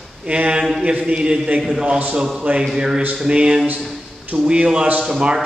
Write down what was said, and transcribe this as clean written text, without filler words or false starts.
And if needed, they could also play various commands to wheel us, to march.